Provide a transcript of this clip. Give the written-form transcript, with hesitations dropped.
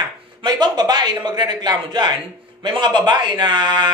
May ibang babae na magrereklamo dyan, may mga babae na